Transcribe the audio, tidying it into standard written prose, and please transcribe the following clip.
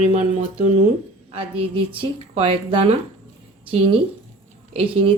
পরিমাণ মতো নুন, আর দিয়ে দিচ্ছি কয়েক দানা চিনি। এই চিনি।